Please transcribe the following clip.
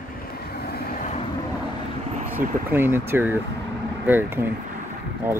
Super clean interior, very clean. All